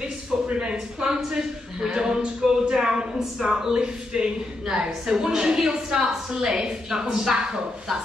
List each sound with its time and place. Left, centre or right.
0.0 s a man's voice: right